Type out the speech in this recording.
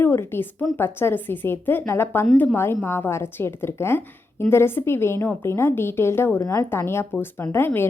ஒரு டீஸ்பூன் பச்சரிசி சேர்த்து நல்லா பந்து மாதிரி மாவை அரைச்சி எடுத்திருக்கேன். இந்த ரெசிபி வேணும் அப்படின்னா டீட்டெயில்டாக ஒரு நாள் தனியாக போஸ்ட் பண்ணுறேன்.